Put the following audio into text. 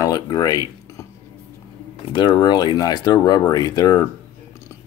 Look great. They're really nice. They're rubbery. They're